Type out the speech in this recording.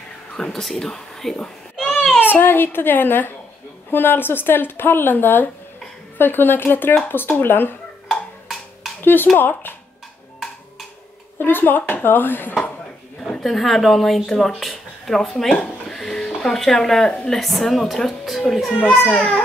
Skämt åsido. Hej då. Så här hittade jag henne. Hon har alltså ställt pallen där för att kunna klättra upp på stolen. Du är smart. Är du smart? Ja. Den här dagen har inte varit bra för mig. Jag har varit så jävla ledsen och trött och liksom bara så här.